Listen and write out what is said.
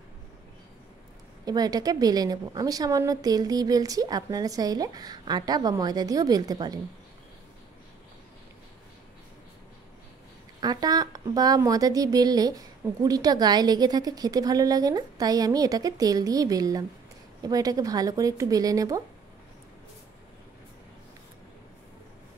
এবার এটাকে বেলে নেব। আমি সামান্য তেল দিয়ে বেলছি, আপনারা চাইলে আটা বা ময়দা দিয়েও বেলতে পারেন। আটা বা ময়দা দিয়ে বেললে গুঁড়িটা গায়ে লেগে থাকে, খেতে ভালো লাগে না, তাই আমি এটাকে তেল দিয়েই বেললাম। এবার এটাকে ভালো করে একটু বেলে নেব।